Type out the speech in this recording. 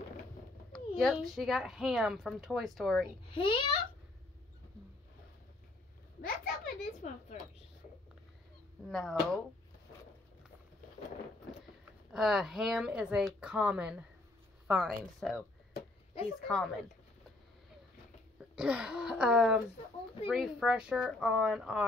Yep, she got Hamm from Toy Story. Ham? Let's open this one first. No. Hamm is a common find, so he's common. Refresher on our